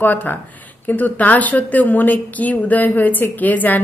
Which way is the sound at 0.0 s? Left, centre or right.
Left.